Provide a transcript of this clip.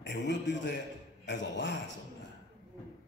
And we'll do that as a lie sometimes.